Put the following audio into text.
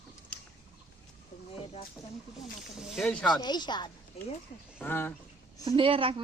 সেই স্বাদ। সেই স্বাদ। হ্যাঁ। মেয়ে রাখবে।